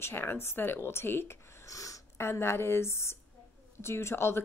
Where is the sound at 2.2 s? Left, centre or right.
Left.